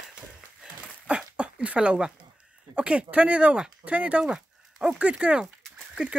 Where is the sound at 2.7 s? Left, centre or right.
Centre.